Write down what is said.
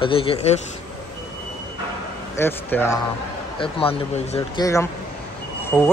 په دې کې F دی، F باندې به exit کېږم. خو.